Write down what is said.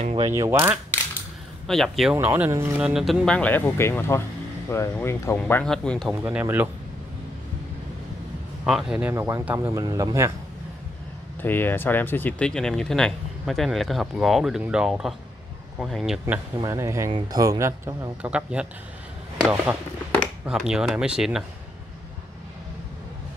Về nhiều quá nó dập chịu không nổi nên tính bán lẻ phụ kiện mà thôi. Về nguyên thùng bán hết nguyên thùng cho anh em mình luôn. Đó, thì anh em nào quan tâm thì mình lụm ha. Thì sau đây em sẽ chi tiết cho anh em như thế này. Mấy cái này là cái hộp gỗ để đựng đồ thôi, con hàng Nhật nè, nhưng mà cái này hàng thường đó chứ không cao cấp gì hết, đồ thôi. Cái hộp nhựa này mới xịn nè.